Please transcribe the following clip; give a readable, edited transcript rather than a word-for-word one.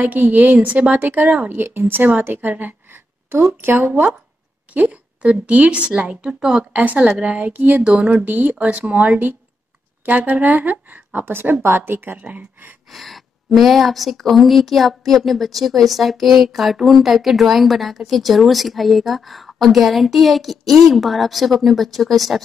कि ये इनसे बातें कर रहा है और ये इनसे बातें कर रहा है। तो क्या हुआ कि तो deeds like to talk, ऐसा लग रहा है कि ये दोनों डी और स्मॉल डी क्या कर रहे हैं, आपस में बातें कर रहे हैं। मैं आपसे कहूँगी कि आप भी अपने बच्चे को इस टाइप के कार्टून टाइप के ड्राइंग बना करके ज़रूर सिखाइएगा और गारंटी है कि एक बार आप सिर्फ अपने बच्चों का इस टाइप।